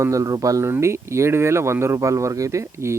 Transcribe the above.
రూపాయల నుండి 7,100 రూపాయల వరకు అయితే ఈ.